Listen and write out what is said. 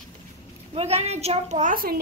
We're gonna jump off and